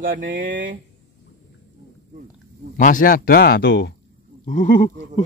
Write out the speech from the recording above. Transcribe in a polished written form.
Enggak nih. Masih ada tuh.